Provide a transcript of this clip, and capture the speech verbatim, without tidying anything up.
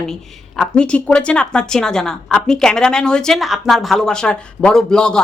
নেই। আপনি ঠিক করেছেন আপনার চেনা জানা, আপনি ক্যামেরাম্যান হয়েছেন আপনার ভালোবাসার বড় ব্লগার।